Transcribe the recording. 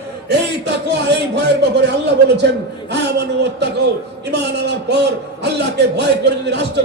এই তাকওয়া, এই ভয়ের ব্যাপারে আল্লাহ বলেছেন, আমানু ওয়াত্তাকাউ, ঈমান আনার পর আল্লাহকে ভয় করে যদি রাষ্ট্র।